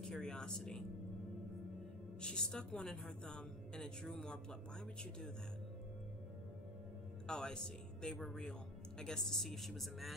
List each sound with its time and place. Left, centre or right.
0.0 s a woman's voice: centre
2.2 s a woman's voice: centre
7.2 s a woman's voice: centre